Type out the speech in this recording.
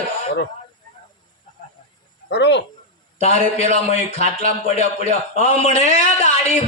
ખરું. તારે પેલા મય ખાટલામાં પડ્યા પડ્યા હમણે દાડી.